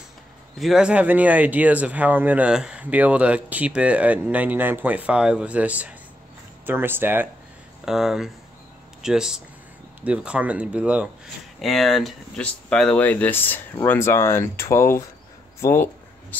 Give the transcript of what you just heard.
If you guys have any ideas of how I'm going to be able to keep it at 99.5 with this thermostat, just leave a comment below. And just by the way, this runs on 12 volt.